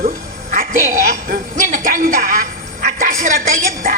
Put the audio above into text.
ಅದೇ ನಿನ್ನ ಗಂಡ ಆ ದಶರಥ ಇದ್ದ.